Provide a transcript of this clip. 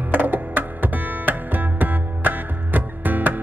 (no speech)